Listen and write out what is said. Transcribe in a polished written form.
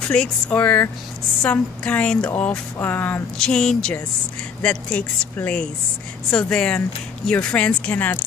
Conflicts or some kind of changes that takes place. So then your friends cannot.